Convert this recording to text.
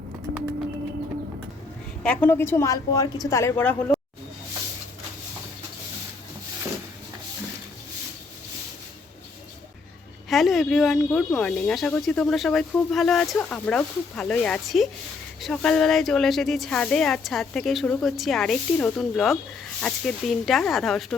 এখনও কিছু মালপোয়া আর কিছু তালের বড়া হলো। Hello everyone, good morning. আশা করছি তোমরা সবাই খুব ভালো আছো, আমরাও খুব ভালোই আছি। সকালবেলায় চলে এসেছি ছাদে, আর ছাদ থেকে শুরু করছি আরেকটি নতুন ব্লগ। আজকের দিনটা রাধা অষ্টমী।